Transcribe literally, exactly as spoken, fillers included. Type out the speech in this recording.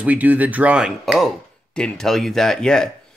We do the drawing. Oh, didn't tell you that yet.